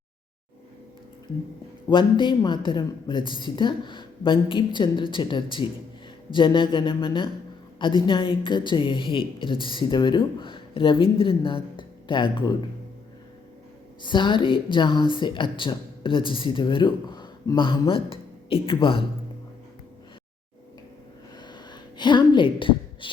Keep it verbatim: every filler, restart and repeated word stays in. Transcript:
ವಂದೇ ಮಾತರಂ ರಚಿಸಿದ ಬಂಕಿಂ ಚಂದ್ರ ಚಟರ್ಜಿ. ಜನಗಣಮನ ಅಧಿನಾಯಕ ಜಯ ಹೇ ರಚಿಸಿದವರು ರವೀಂದ್ರನಾಥ್ ಟ್ಯಾಗೋರ್. ಸಾರೆ ಜಹಾಂ ಸೆ ಅಚ್ಚ ರಚಿಸಿದವರು ಮಹಮ್ಮದ್ ಇಕ್ಬಾಲ್. ಹ್ಯಾಮ್ಲೆಟ್.